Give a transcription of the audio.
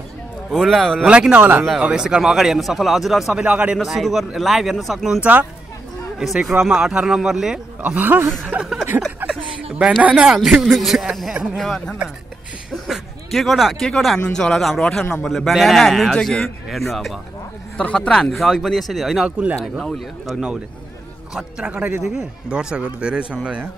होला होला। होला कि नहोला? अब यसै क्रममा अगाडि हेर्न सफल, हजुरहरू सबैले अगाडि हेर्न सुरु गर्, लाइभ हेर्न सक्नुहुन्छ। यसै क्रममा 18 नम्बरले अब बनाना हाल्दै हुनुहुन्छ। के कडा हान्नुहुन्छ होला त हाम्रो 18 नम्बरले? बनाना हान्नुहुन्छ कि? हेर्नु अब, तर खतरा हान्दैछ अघि पनि यसैले होइन, अघि कुनले हानेको? नौले। नौले खतरा कटाइदिएको थियो कि। दर्शकहरू धेरै छन् ल यहाँ।